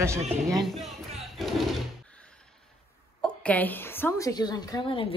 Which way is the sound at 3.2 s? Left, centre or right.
Centre.